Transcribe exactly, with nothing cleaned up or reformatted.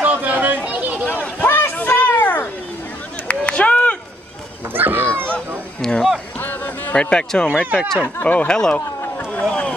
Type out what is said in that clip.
Pressure! Shoot! Yeah. Right back to him, right back to him. Oh, hello.